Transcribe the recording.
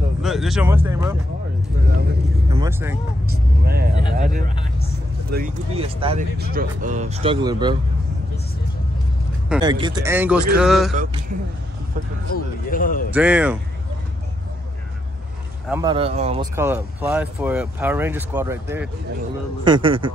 Look, this your Mustang, bro. Your Mustang. Man, imagine. Look, you could be a static struggler, bro. Yeah, get the angles, cuz. Oh, yeah. Damn. I'm about to, what's called, apply for a Power Ranger squad right there.